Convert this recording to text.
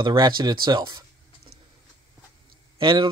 The ratchet itself. And it'll